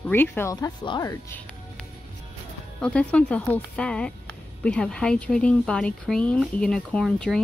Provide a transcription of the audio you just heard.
Refill, that's large. Oh, this one's a whole set. We have hydrating body cream, unicorn dream.